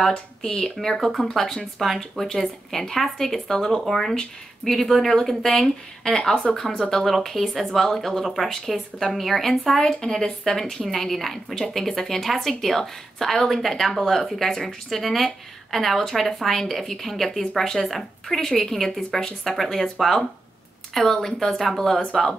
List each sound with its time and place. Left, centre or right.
0.0 s a woman's voice: centre
0.7 s a woman's voice: centre
3.8 s speech: centre
4.1 s a woman's voice: centre
7.1 s a woman's voice: centre